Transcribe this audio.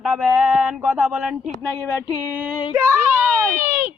পাঠাবেন। কথা বলেন ঠিক নাকি বে ঠিক?